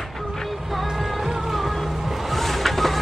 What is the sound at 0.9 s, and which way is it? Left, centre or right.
Music, centre.